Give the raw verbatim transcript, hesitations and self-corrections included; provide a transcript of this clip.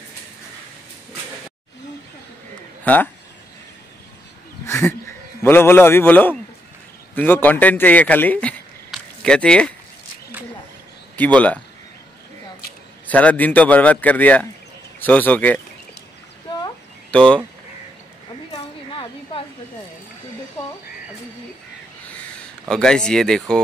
हाँ बोलो बोलो, अभी बोलो, तुमको कंटेंट चाहिए खाली, क्या चाहिए? की बोला? सारा दिन तो बर्बाद कर दिया सो सो के। तो तो अभी जाऊंगी ना, अभी पाँच बजे है तो देखो अभी भी। और गाइस ये देखो।